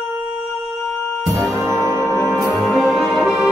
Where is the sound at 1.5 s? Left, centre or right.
Right.